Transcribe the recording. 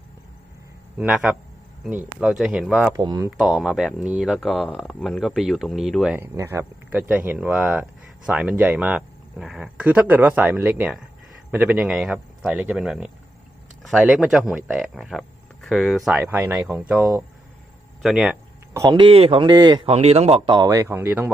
นะครับ นี่เราจะเห็นว่าผมต่อมาแบบนี้แล้วก็มันก็ไปอยู่ตรงนี้ด้วยนะครับ ก็จะเห็นว่าสายมันใหญ่มากนะฮะคือถ้าเกิดว่าสายมันเล็กเนี่ย มันจะเป็นยังไงครับ สายเล็กจะเป็นแบบนี้ สายเล็กมันจะห่วยแตกนะครับ คือสายภายในของเจ้าเนี่ย ของดีของดีของดีต้องบอกต่อไว้ยของดีต้องบอก